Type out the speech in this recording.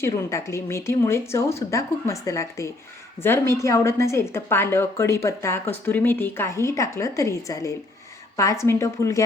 चिरून टाकली. मेथीमुळे चवसुद्धा खूप मस्त लागते. जर मेथी आवडत नसेल तर पालक, कढीपत्ता, कस्तुरी मेथी काहीही टाकलं तरीही चालेल. 5 मिनटं फुल.